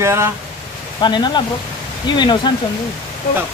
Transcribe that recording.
गैयाना। बानायना लाब्रब इउएनआव सानसेयावनो जायो।